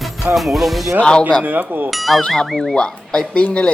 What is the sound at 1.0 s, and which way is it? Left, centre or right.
Speech, left.